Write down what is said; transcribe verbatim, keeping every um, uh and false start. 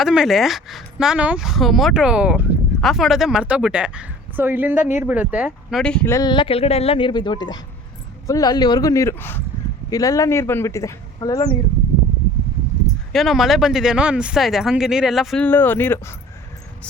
ಆದಮೇಲೆ ನಾನು motor of ಮಾಡೋದೇ ಮರ್ತೋಗ್ಬಿಟ್ಟೆ. ಸೊ ಇಲ್ಲಿಂದ ನೀರು ಬೀಳುತ್ತೆ ನೋಡಿ, ಇಲ್ಲೆಲ್ಲ ಕೆಳಗಡೆ ಎಲ್ಲ ನೀರು ಬಿದ್ದುಬಿಟ್ಟಿದೆ. ಫುಲ್ ಅಲ್ಲಿವರೆಗೂ ನೀರು, ಇಲ್ಲೆಲ್ಲ ನೀರು ಬಂದುಬಿಟ್ಟಿದೆ, ಅಲ್ಲೆಲ್ಲ ನೀರು. ಏನೋ ಮಳೆ ಬಂದಿದೆಯೇನೋ ಅನಿಸ್ತಾ ಇದೆ, ಹಾಗೆ ನೀರೆಲ್ಲ ಫುಲ್ಲು ನೀರು.